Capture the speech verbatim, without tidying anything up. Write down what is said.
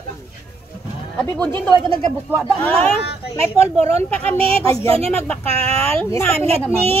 Abi Bunjin, duway ka nagkabutwa ba? Ah, may polvoron pa kami. Gusto Ayan. niya magbakal. Yes, naman. Namit ni.